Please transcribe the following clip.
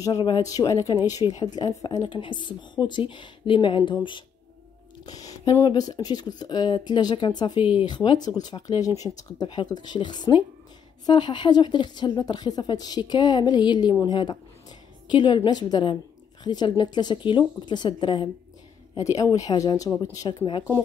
مجربه هادشي وأنا كنعيش فيه لحد الآن، فأنا كنحس بخوتي اللي ما عندهمش. فالمهم بس مشيت قلت الثلاجة كانت صافي خوات، قلت في عقلي اجي نمشي نتقدى بحال داكشي اللي خصني. صراحة حاجة وحده اللي خديتها البنات رخيصة في هادشي كامل هي الليمون هذا، كيلو البنات بدرهم، خديتها البنات 3 كيلو ب3 دراهم. هذه أول حاجة نتوما بغيت نشارك معكم.